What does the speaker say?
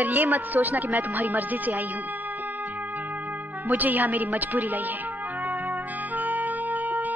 ये मत सोचना कि मैं तुम्हारी मर्जी से आई हूँ। मुझे यहाँ मेरी मजबूरी लाई है।